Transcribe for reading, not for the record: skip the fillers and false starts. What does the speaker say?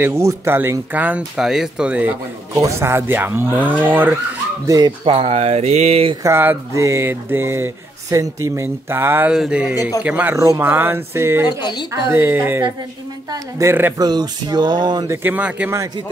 Le gusta, le encanta esto de cosas de amor, de pareja, de sentimental, de qué más, romance, de reproducción, de qué más existe.